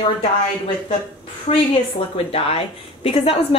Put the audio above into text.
They were dyed with the previous liquid dye because that was